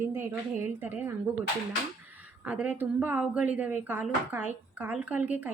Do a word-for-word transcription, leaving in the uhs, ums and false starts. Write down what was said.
ಇರೋದು ಹೇಳ್ತಾರೆ, ನನಗೂ ಗೊತ್ತಿಲ್ಲ. ಆದರೆ ತುಂಬ ಹಾವುಗಳಿದ್ದಾವೆ. ಕಾಲು ಕಾಯಿ ಕಾಲು ಕಾಲಿಗೆ ಕೈ.